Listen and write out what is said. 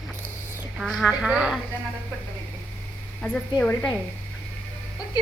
हा हा हा. तुझ्या नादात पडलं काहीतरी. माझं फेवरेट आहे.